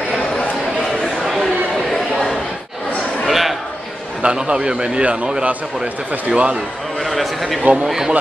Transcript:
Hola. Danos la bienvenida, ¿no? Gracias por este festival. No, bueno, gracias a ti. ¿Cómo la